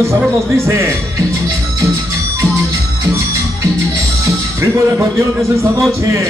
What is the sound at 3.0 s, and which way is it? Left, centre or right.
Music, right.